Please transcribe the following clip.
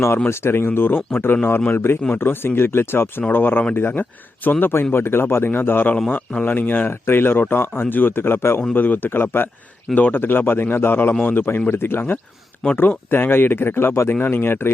Normal steering வந்து வரும். மற்றும் நார்மல் பிரேக் மற்றும் சிங்கிள் கிளச் ஆப்ஷனோட வர்ற வண்டி தாங்க. சொந்த பயன்பாட்டுக்கெல்லாம் பார்த்தீங்கன்னா தாராளமாக நல்லா நீங்கள் ட்ரெய்லர் ஓட்டம், 5 கொத்து கலப்பை, 9 கொத்து கலப்பை, இந்த ஓட்டத்துக்கெல்லாம் பார்த்தீங்கன்னா தாராளமாக வந்து பயன்படுத்திக்கலாங்க. மற்றும் தேங்காய் எடுக்கிறதுக்கெல்லாம் பார்த்தீங்கன்னா நீங்கள்.